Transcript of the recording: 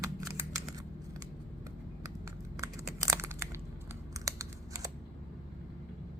(no speech)